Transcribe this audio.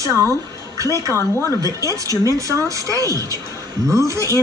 Song, click on one of the instruments on stage. Move the